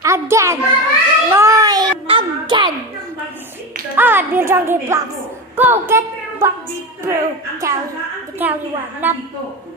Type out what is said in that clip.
Again. Nine. Again. All of your junkie blocks. Go get blocks, bro. Kelly, the Kelly one. Not.